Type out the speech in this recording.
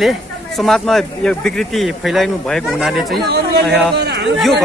समाजमा यो विकृति फैलाइनु भएको हुनाले चाहिँ यो।